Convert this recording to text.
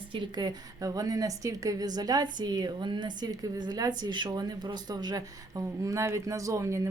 Вони настільки в ізоляції, що вони просто вже навіть назовні не.